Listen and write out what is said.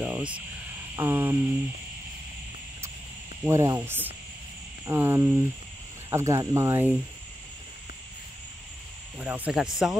Those. What else? I've got my, what else? I got